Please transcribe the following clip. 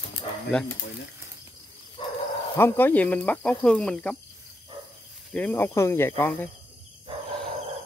Lên. Không có gì mình bắt ốc hương mình cắm. Kiếm ốc hương về con đi.